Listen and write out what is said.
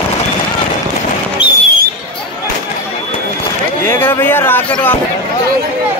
देख रहे भैया राकेट वाकेट।